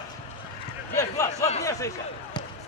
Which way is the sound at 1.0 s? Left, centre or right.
Centre.